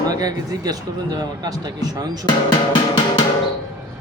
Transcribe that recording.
ওনাকে আগে জিজ্ঞেস করবেন যে আমার কাজটা কি স্বয়ংসম্পূর্ণ হবে।